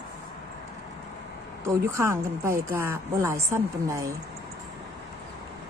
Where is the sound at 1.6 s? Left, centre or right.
Centre.